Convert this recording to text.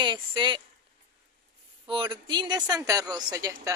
Ese Fortín de Santa Rosa ya está.